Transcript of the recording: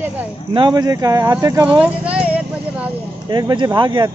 9 बजे का है। आते कब हो? 1 बजे भाग। 1 बजे भाग।